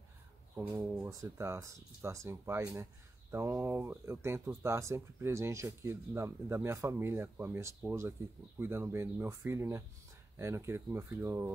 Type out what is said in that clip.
Como você tá sem pai, né? Então eu tento estar sempre presente aqui da minha família, com a minha esposa aqui, cuidando bem do meu filho, né? Não queria que meu filho.